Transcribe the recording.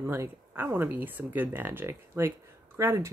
Like, I want to be some good magic. Like, gratitude.